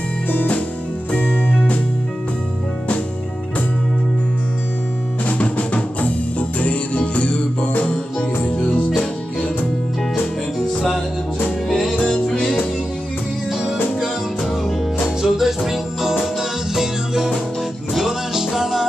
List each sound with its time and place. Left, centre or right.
0.3 s music: left
1.1 s music: left
5.4 s music: left
7.7 s music: left
8.5 s music: left
11.7 s music: centre
15.2 s music: centre